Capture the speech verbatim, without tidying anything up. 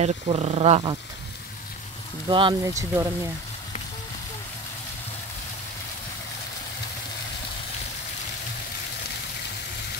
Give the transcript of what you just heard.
Curat. Doamne, ce dor mi-e.